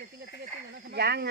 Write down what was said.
Jangan.